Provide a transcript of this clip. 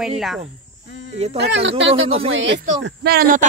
Y estos están duros y no sirven. Esto. Pero no.